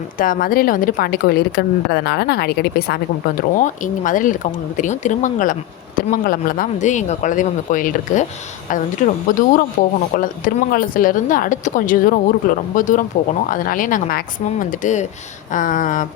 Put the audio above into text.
மதுரையில் வந்துட்டு பாண்டி கோயில் இருக்குன்றதுனால நாங்கள் அடிக்கடி போய் சாமி கும்பிட்டு வந்துடுவோம். இங்கே மதுரையில் இருக்கவங்களுக்கு தெரியும், திருமங்கலமில் தான் வந்து எங்கள் குலதெய்வம் கோயில் இருக்குது. அது வந்துட்டு ரொம்ப தூரம் போகணும். திருமங்கலத்துலேருந்து அடுத்து கொஞ்சம் தூரம் ஊருக்குள்ளே ரொம்ப தூரம் போகணும். அதனாலேயே நாங்கள் மேக்ஸிமம் வந்துட்டு.